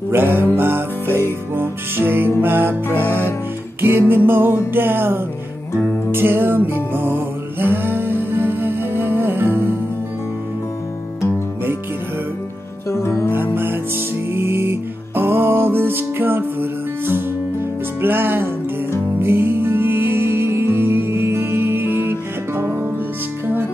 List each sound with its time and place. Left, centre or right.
0.1 s music: right
12.9 s music: left
13.3 s music: right